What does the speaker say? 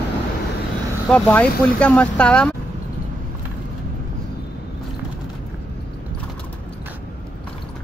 तो भाई पुल क्या मस्त आया।